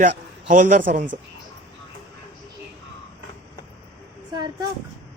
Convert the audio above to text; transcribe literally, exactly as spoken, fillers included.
त्या हवालदार सरांचं. सार्थक.